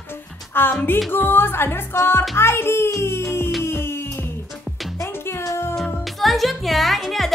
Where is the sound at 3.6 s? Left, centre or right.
Left.